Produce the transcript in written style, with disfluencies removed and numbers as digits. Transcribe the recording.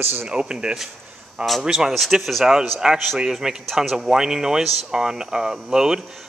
This is an open diff. The reason why this diff is out is actually it was making tons of whining noise on load.